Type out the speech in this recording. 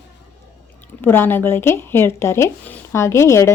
ಪುರಾಣಗಳಿಗೆ ಹೇಳ್ತಾರೆ. ಹಾಗೆ.